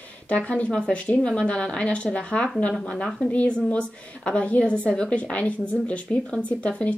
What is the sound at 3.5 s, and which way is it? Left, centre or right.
Speech, centre.